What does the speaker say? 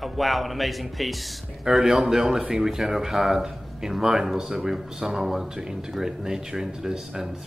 A wow, an amazing piece. Early on, the only thing we kind of had in mind was that we somehow wanted to integrate nature into this and